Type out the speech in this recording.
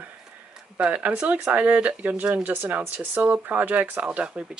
But I'm still excited. Yeonjun just announced his solo project, so I'll definitely be